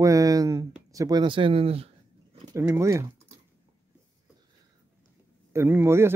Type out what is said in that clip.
Pueden hacer en el mismo día. El mismo día.